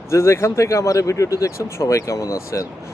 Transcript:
যে যেখান থেকে আমার এই ভিডিওটি দেখছেন সবাই কেমন আছেন?